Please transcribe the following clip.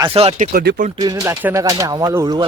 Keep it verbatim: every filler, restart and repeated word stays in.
असं वाटते कधी पण ट्रेन अचानक आणि आम्हाला उडवा.